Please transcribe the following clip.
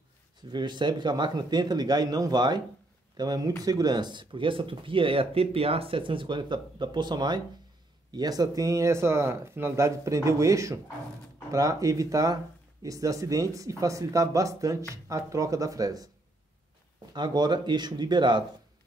Você percebe que a máquina tenta ligar e não vai. Então é muito segurança, porque essa tupia é a TPA 740 da Possamai. E essa tem essa finalidade de prender o eixo para evitar esses acidentes e facilitar bastante a troca da fresa. Agora, eixo liberado.